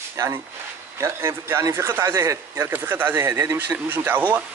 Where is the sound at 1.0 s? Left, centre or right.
Right.